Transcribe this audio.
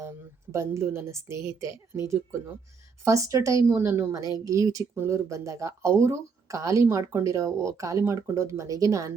ಬಂದಳು ನನ್ನ ಸ್ನೇಹಿತೆ. ನಿಜಕ್ಕೂ ಫಸ್ಟ್ ಟೈಮು ನಾನು ಮನೆಗೆ ಈ ಚಿಕ್ಕಮಗಳೂರಿಗೆ ಬಂದಾಗ ಅವರು ಖಾಲಿ ಮಾಡ್ಕೊಂಡೋದ ಮನೆಗೆ ನಾನು.